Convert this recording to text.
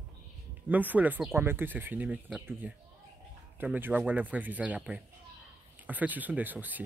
Même faut les faire croire que c'est fini, mais tu n'as plus rien. Toi, mais tu vas voir le vrai visage après. En fait, ce sont des sorciers.